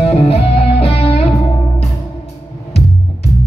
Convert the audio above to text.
(no speech)